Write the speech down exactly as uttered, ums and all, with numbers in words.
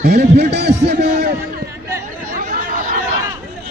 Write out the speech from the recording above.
आणि full toss ball.